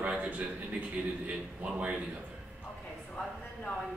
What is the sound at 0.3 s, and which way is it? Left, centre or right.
A man's voice, right.